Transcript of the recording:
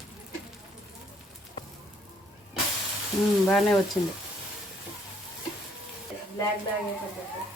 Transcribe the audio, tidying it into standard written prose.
బాగానే వచ్చింది. Black bag.